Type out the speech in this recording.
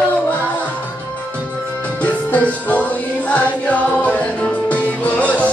Jesteś moim aniołem.